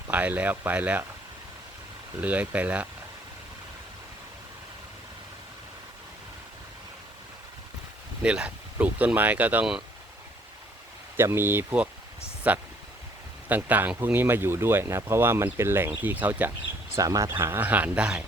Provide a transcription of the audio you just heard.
ไปแล้วไปแล้ว เลื้อยไปแล้ว นี่แหละปลูกต้นไม้ก็ต้อง จะมีพวกสัตว์ ต่างๆ พวกนี้มาอยู่ด้วยนะ เพราะว่ามันเป็นแหล่งที่เขาจะสามารถหาอาหารได้